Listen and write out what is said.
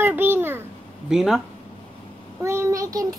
Bina. Bina? We making.